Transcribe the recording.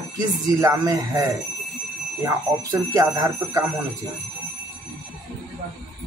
किस जिला में है? यहाँ ऑप्शन के आधार पर काम होना चाहिए।